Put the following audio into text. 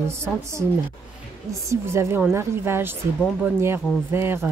centimes. Ici, vous avez en arrivage ces bonbonnières en verre.